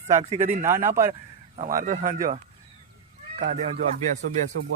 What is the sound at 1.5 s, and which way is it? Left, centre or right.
Speech, right.